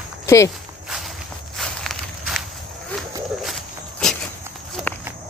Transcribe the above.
Okay.